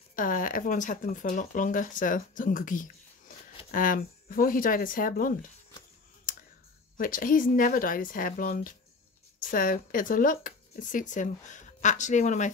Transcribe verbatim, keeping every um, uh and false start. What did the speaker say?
Uh, everyone's had them for a lot longer, so Jungkookie. Um, before he dyed his hair blonde, which he's never dyed his hair blonde, so it's a look, it suits him. Actually, one of my